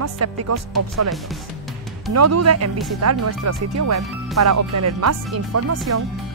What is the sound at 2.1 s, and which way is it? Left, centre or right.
Speech, right.